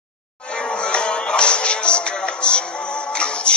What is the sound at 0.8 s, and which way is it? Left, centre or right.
Music, left.